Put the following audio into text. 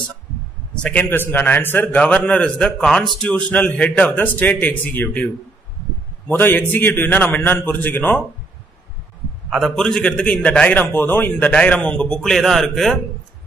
Second கொஸ்டினுக்கான answer, governor is the constitutional head of the state executive. முதல் எக்ஸிகியூட்டிவ்னா நம்ம என்னன்னு புரிஞ்சுக்கணும். அதை புரிஞ்சுக்கிறதுக்கு இந்த டயக்ராம் போதும். இந்த டயக்ராம் உங்க புக்லேயே தான் இருக்கு.